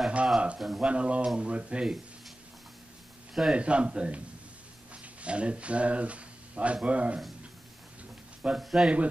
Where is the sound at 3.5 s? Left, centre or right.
Centre.